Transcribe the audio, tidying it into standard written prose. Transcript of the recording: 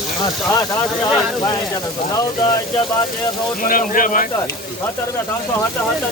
8, 8, 8, 8, 9, 10, 11, 12, 13, 14, 15, 17, 17 રૂપિયા 300, 17, 17.